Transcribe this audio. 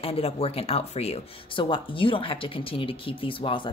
Ended up working out for you. So what you don't have to continue to keep these walls up.